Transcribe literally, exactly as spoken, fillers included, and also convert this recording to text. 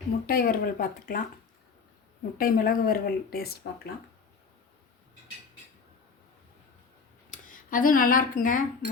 முட்டை வறுவல் பார்த்துக்கலாம். முட்டை மிளகு வறுவல் டேஸ்ட் பார்க்கலாம். அதுவும் நல்லாயிருக்குங்க.